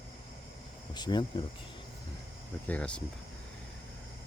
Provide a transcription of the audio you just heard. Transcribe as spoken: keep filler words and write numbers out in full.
보시면 이렇게 이렇게 해갔습니다.